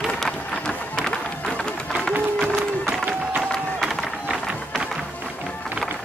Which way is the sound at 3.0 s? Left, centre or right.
Centre.